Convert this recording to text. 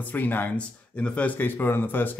Three nouns in the first case plural and the first